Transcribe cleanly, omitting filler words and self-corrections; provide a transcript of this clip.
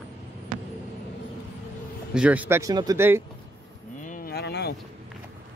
Is your inspection up to date? I don't know.